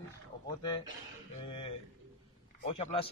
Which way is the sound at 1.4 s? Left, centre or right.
Centre.